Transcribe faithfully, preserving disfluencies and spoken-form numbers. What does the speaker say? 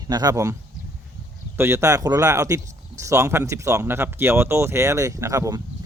นะครับผม Toyota Corolla Altis สองพันสิบสอง นะครับ เกียร์ออโต้แท้เลยนะครับผม